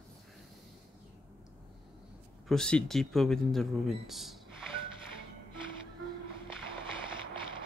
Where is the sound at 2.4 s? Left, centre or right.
Centre.